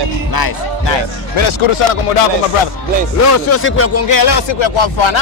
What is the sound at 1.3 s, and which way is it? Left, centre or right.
Speech, left.